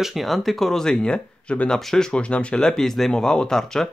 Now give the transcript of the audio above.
Antykorozyjnie, żeby na przyszłość nam się lepiej zdejmowało tarczę.